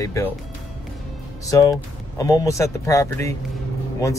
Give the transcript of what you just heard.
They built. So I'm almost at the property. Once